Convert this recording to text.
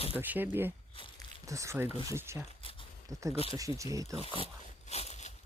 Do siebie, do swojego życia, do tego, co się dzieje dookoła.